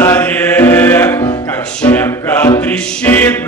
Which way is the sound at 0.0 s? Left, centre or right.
Centre.